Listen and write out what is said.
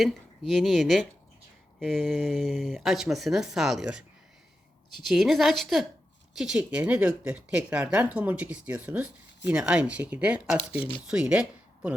Yeni yeni açmasını sağlıyor. Çiçeğiniz açtı. Çiçeklerini döktü. Tekrardan tomurcuk istiyorsunuz. Yine aynı şekilde aspirinli su ile bunu